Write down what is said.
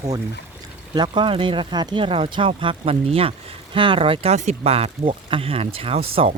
คน แล้วก็ในราคาที่เราเช่าพักวันนี้ 590 บาท บวกอาหารเช้า